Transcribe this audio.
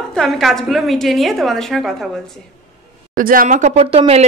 তো আমি কাজগুলো মিটিয়ে নিয়ে তোমাদের সঙ্গে কথা বলছি। তো জামা কাপড় তো মেলে।